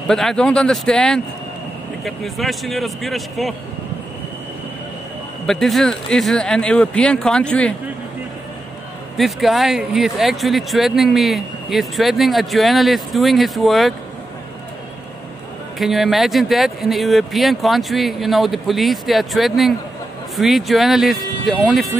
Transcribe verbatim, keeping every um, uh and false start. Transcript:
But I don't understand. И като не знаеш, че не разбираш какво. But this is, is an European country. This guy, he is actually threatening me. He is threatening a journalist doing his work. Can you imagine that in a European country? You know, the police, they are threatening free journalists, the only free.